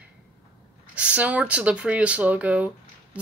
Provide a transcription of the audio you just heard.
Similar to the previous logo,